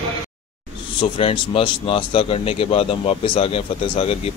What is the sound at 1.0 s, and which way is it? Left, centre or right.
Speech, centre.